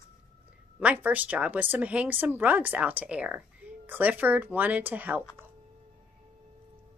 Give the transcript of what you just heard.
My first job was to hang some rugs out to air. Clifford wanted to help.